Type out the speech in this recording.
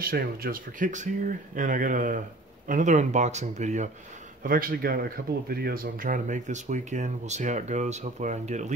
Shane with Just for Kicks here, and I got another unboxing video. I've actually got a couple of videos I'm trying to make this weekend. We'll see how it goes. Hopefully I can get at